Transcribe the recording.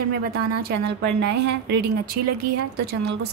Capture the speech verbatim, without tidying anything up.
में बताना। चैनल पर नए हैं, रीडिंग अच्छी लगी है तो चैनल को।